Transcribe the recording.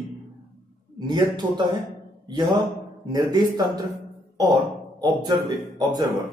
नियत होता है। यह निर्देश तंत्र और ऑब्जर्वर।